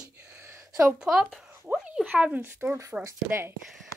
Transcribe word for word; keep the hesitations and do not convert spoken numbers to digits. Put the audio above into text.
So, Pup, what do you have in store for us today?